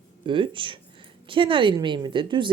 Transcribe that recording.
3. Kenar ilmeğimi de düz.